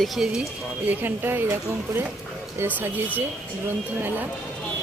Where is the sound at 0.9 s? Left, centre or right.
Right.